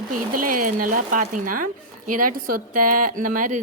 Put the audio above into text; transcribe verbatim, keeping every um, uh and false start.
இப்போ இதில் நல்லா பார்த்தீங்கன்னா ஏதாட்டும் சொத்தை இந்த மாதிரி.